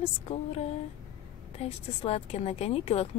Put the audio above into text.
Скоро. Так что сладкие на каникулах.